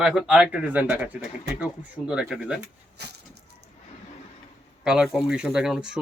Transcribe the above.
এখন আরেকটা ডিজাইন দেখাচ্ছি, দেখেন এটাও খুব সুন্দর একটা design, colour combination দেখেন অনেক।